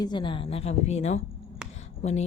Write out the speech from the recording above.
พิจารณานะคะพี่ๆเนาะ วันนี้